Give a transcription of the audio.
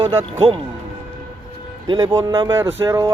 .com. Telephone number 0.